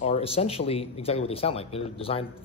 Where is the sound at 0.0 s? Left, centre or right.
Left.